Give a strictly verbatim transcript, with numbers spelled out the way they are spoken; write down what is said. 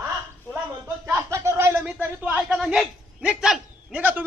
हा, तुला म्हणतो जास्त करू राहिलो मी तरी तू ऐका ना. निघ निघ, चल निघा तुम्ही.